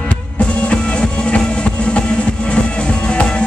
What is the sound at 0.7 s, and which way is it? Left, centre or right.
Music, left.